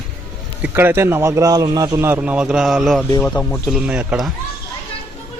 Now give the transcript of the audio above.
ఇక్కడైతే నవగ్రహాలు ఉన్నట్టున్నారు. నవగ్రహాలు దేవతామూర్తులు ఉన్నాయి అక్కడ.